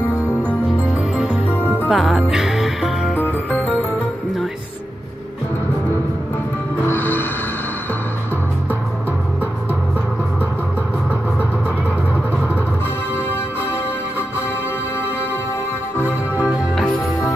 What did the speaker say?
But nice. I